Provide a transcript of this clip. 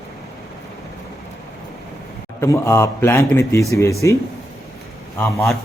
ఆ ప్లాంక్ని తీసివేసి ఆ మార్క్.